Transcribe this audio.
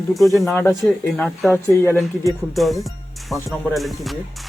দুটো যে নাট আছে, এই নাটটা হচ্ছে এই অ্যালেন কি দিয়ে খুলতে হবে, 5 নম্বর অ্যালেন কি দিয়ে।